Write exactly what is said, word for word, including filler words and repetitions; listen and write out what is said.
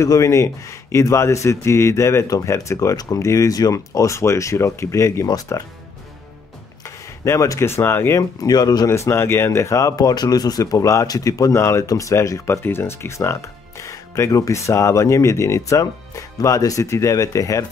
Hercegovini i dvadeset devetom Hercegovačkom divizijom osvojio Široki Brijeg i Mostar. Nemačke snage i oružane snage N D H počeli su se povlačiti pod naletom svežih partizanskih snaga. Pregrupisavanjem jedinica dvadeset devete.